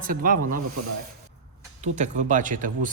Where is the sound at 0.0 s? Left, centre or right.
Right.